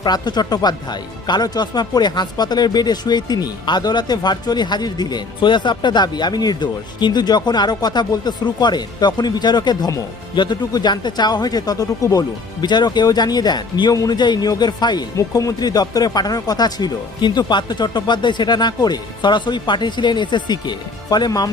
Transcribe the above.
পার্থ চট্টোপাধ্যায়। কালো চশমা পরে হাসপাতালের বেডে শুয়েই তিনি আদালতে ভার্চুয়ালি হাজির দিলেন। সোজাসাপটা দাবি, আমি নির্দোষ। কিন্তু যখন আরো কথা বলতে শুরু করেন তখনই বিচারকের ধমক, যতটুকু জানতে চাওয়া হয়েছে ততটুকু বলুন। বিচারক এও জানিয়ে দেন, নিয়ম অনুযায়ী নিয়োগের ফাইল মুখ্যমন্ত্রীর দপ্তরে পাঠানোর কথা ছিল, কিন্তু পার্থ চট্টোপাধ্যায় সেটা না করে সরাসরি পাঠিয়েছিলেন এসএসসি কে। ফলে মামলা।